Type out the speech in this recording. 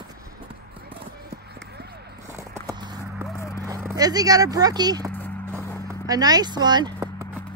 Izzy got a brookie. A nice one.